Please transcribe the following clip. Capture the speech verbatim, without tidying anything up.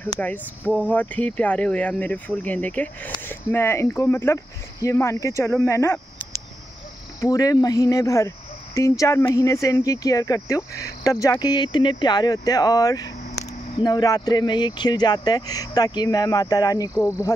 Guys बहुत ही प्यारे हुए हैं मेरे फूल गेंदे के। मैं इनको मतलब ये मान के चलो, मैं ना पूरे महीने भर तीन चार महीने से इनकी केयर करती हूँ, तब जाके ये इतने प्यारे होते हैं। और नवरात्रे में ये खिल जाते हैं ताकि मैं माता रानी को बहुत।